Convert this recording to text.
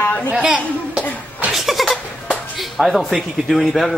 I don't think he could do any better.